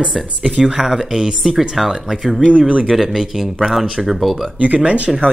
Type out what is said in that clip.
Instance, if you have a secret talent, like you're really, really good at making brown sugar boba, you could mention how